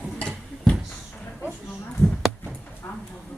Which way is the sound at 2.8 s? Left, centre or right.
Left.